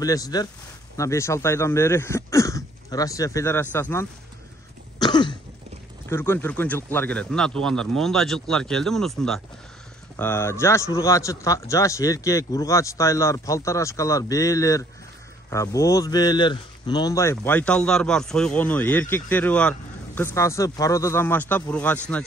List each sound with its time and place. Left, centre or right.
0.0 s speech: centre
4.9 s cough: centre
6.0 s speech: centre